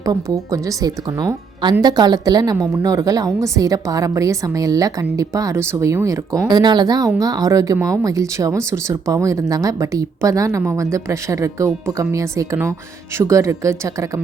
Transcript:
வேப்பம்பூ கொஞ்சம் சேர்த்துக்கணும். அந்த காலத்தில் நம்ம முன்னோர்கள் அவங்க செய்கிற பாரம்பரிய சமையலில் கண்டிப்பாக அறுசுவையும் இருக்கும். அதனால தான் அவங்க ஆரோக்கியமாகவும் மகிழ்ச்சியாகவும் சுறுசுறுப்பாகவும் இருந்தாங்க. பட் இப்போ தான் நம்ம வந்து ப்ரெஷர் இருக்குது, உப்பு கம்மியாக சேர்க்கணும், சுகர் இருக்குது, சர்க்கரை கம்மியாக.